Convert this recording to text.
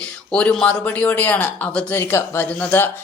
ഒരു മറുപടിയോടെയാണ് അവതാരിക വരുന്നത്.